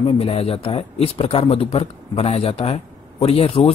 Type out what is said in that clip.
में मिलाया जाता है। इस प्रकार मधुपर्क बनाया जाता है और यह रोज।